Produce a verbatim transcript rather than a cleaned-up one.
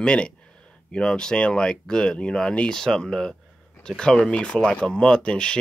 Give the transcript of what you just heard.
Minute. You know what I'm saying? Like, good. You know, I need something to, to cover me for like a month and shit.